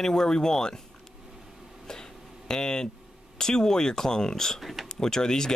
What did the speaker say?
Anywhere we want. And two warrior clones, which are these guys.